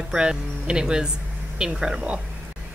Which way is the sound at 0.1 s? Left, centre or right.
Centre.